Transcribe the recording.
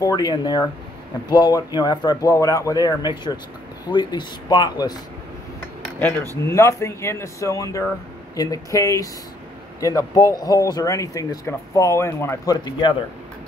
40 in there and blow it, you know, after I blow it out with air, make sure it's completely spotless. And there's nothing in the cylinder, in the case, in the bolt holes or anything that's going to fall in when I put it together.